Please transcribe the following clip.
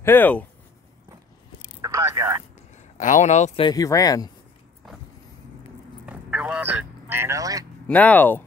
Who? The black guy. I don't know. He ran. Who was it? Do you know him? No.